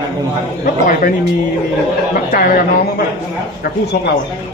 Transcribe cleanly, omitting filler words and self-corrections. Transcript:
ก็ต่อยไปนี่มีหนักใจอะไรกับน้องบ้างไหมกับคู่ชกเราอะ